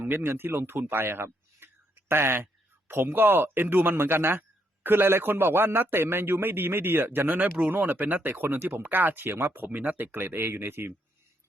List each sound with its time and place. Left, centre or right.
0.0 s a man's voice: right